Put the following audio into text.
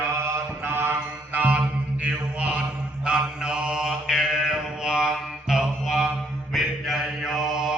Nandivaḍḍhano evaṃ tvaṃ vijayo